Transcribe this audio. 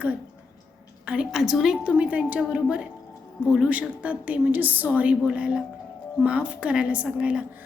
कर. आणि अजून एक तुम्ही त्यांच्याबरोबर बोलू शकता, ते म्हणजे सॉरी बोलायला, माफ करायला सांगायला.